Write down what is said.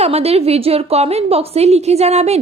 আমাদের ভিডিওর কমেন্ট বক্সে লিখে জানাবেন।